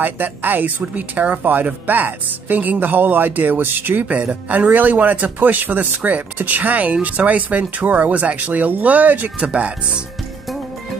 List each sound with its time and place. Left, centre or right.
0.0 s speech: right
9.4 s speech: right